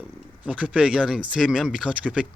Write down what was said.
O köpeği yani sevmeyen birkaç köpek.